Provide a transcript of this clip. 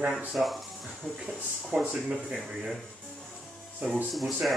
Ramps up quite significantly here. So we'll see how